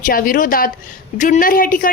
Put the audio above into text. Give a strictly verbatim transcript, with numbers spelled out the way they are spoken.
च्या विरोधात जुन्नर या ठिकाणी.